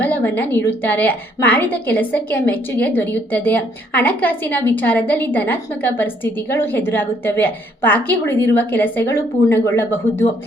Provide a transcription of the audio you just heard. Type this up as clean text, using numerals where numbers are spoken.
ಬೆಂಬಲವನ್ನು ನೀಡುತ್ತಾರೆ. ಮಾಡಿದ ಕೆಲಸಕ್ಕೆ ಮೆಚ್ಚುಗೆ ದೊರೆಯುತ್ತದೆ. ಹಣಕಾಸಿನ ವಿಚಾರದಲ್ಲಿ ಧನಾತ್ಮಕ ಪರಿಸ್ಥಿತಿಗಳು ಎದುರಾಗುತ್ತವೆ. ಬಾಕಿ ಉಳಿದಿರುವ ಕೆಲಸಗಳು ಪೂರ್ಣಗೊಳ್ಳಬಹುದು.